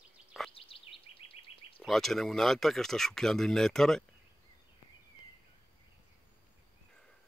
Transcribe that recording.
Qua ce n'è un'altra che sta succhiando il nettare.